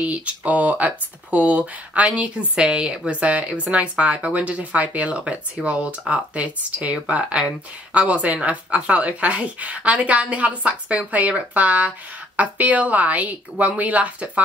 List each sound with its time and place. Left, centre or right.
0.0 s speech: right